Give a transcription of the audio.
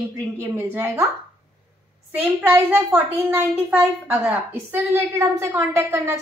Print ये मिल जाएगा। Same price है 1495। अगर आप इससे रिलेटेड हमसे कांटेक्ट करना